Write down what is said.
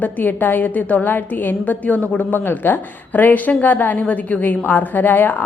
88,981 കുടുംബങ്ങൾക്ക് ration card അനുവദിക്കുകയും അർഹരായ